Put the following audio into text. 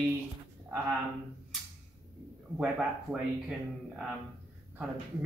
Web app where you can kind of